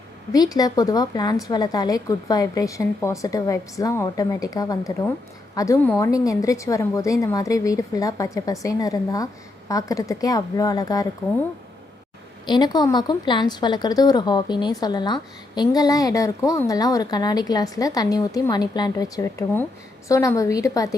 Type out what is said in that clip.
வீட்டில் பொதுவாக plants வளர்த்தாலே good vibration, positive வைப்ஸ்லாம் ஆட்டோமேட்டிக்காக வந்துடும். அதுவும் மார்னிங் எந்திரிச்சு வரும்போது இந்த மாதிரி வீடு ஃபுல்லாக பச்சை பசேன்னு இருந்தால் பார்க்குறதுக்கே அவ்வளோ அழகாக இருக்கும். எனக்கும் அம்மாக்கும் பிளான்ட்ஸ் வளர்க்குறது ஒரு ஹாபினே சொல்லலாம். எங்கெல்லாம் இடம் இருக்கோ அங்கெல்லாம் ஒரு கண்ணாடி கிளாஸில் தண்ணி ஊற்றி மணி பிளான்ட் வச்சு விட்டுருவோம். ஸோ நம்ம வீடு.